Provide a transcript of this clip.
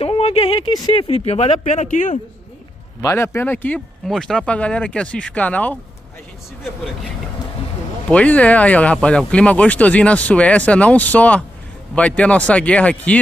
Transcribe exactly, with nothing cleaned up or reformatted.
Tem uma guerrinha aqui em cima, Felipinho. Vale a pena aqui. Vale a pena aqui mostrar pra galera que assiste o canal. A gente se vê por aqui. Pois é, aí, ó, rapaziada, o clima gostosinho na Suécia. Não só vai ter nossa guerra aqui.